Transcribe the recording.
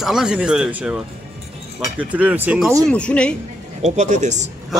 Allah seversen. Şöyle bir şey bak. Bak götürüyorum senin için. Kavun mu? Şu ne? O patates.